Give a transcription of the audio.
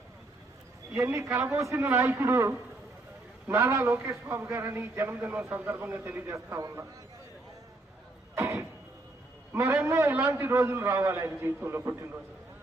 ఇవన్నీ కలబోసిన నాయకుడు నారా లోకేష్ బాబు గారని జన్మదినం సందర్భంగా తెలియజేస్తా ఉన్నా. మరెన్నో ఇలాంటి రోజులు రావాలి ఆయన జీవితంలో, పుట్టినరోజు.